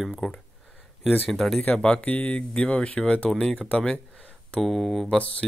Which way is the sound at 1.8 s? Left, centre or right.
Left.